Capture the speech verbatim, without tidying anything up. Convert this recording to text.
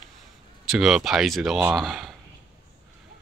这个牌子的话。